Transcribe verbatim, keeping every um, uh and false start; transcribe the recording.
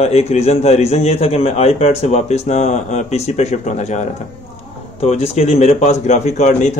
एक रीज़न था। रीज़न ये था कि मैं आईपैड से वापस ना पीसी पे शिफ्ट होना चाह रहा था, तो जिसके लिए मेरे पास ग्राफिक कार्ड नहीं था।